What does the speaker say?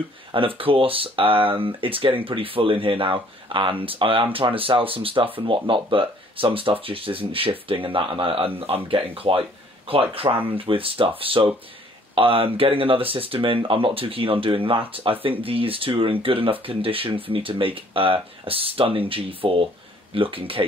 And of course, it's getting pretty full in here now, and I am trying to sell some stuff and whatnot, but some stuff just isn't shifting and that, and I'm getting quite crammed with stuff. So getting another system in, I'm not too keen on doing that. I think these two are in good enough condition for me to make a stunning G4 looking case.